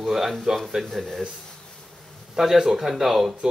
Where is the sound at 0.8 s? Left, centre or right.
Centre.